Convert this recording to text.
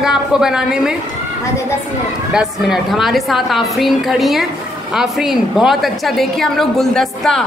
आपको बनाने में? 10 मिनट। 10 मिनट। हमारे साथ आफरीन खड़ी हैं। आफरीन बहुत अच्छा, देखिए हम लोग गुलदस्ता।